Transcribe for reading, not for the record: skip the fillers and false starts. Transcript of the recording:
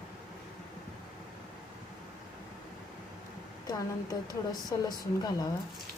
त्यानंतर थोडंसं लसूण घालावा.